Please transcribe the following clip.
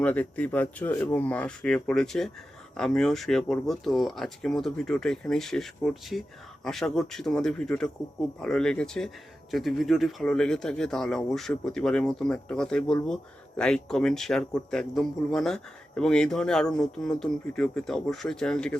তোমরা দেখতেই পাচ্ছ, এবং মা শুয়ে পড়েছে, আমিও শুয়ে পড়বো। তো আজকের মতো ভিডিওটা এখানেই শেষ করছি। আশা করছি তোমাদের ভিডিওটা খুব খুব ভালো লেগেছে। যদি ভিডিওটি ভালো লেগে থাকে তাহলে অবশ্যই প্রতিবারের মতন একটা কথাই বলবো, like comment share করতে একদম ভুলবা না। এবং এই ধরনের আরও নতুন নতুন ভিডিও পেতে অবশ্যই চ্যানেলটিকে।